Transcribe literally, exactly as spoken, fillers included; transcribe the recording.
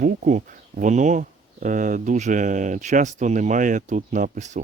Буку, воно е, дуже часто не має тут напису.